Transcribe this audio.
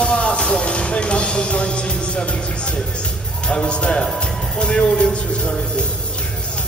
Arsehaus came up from 1976. I was there when the audience was very different.